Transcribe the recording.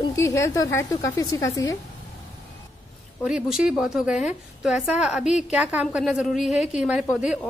उनकी हेल्थ और हाइट तो काफ़ी अच्छी खासी है और ये बुशी भी बहुत हो गए हैं। तो ऐसा अभी क्या काम करना ज़रूरी है कि हमारे पौधे।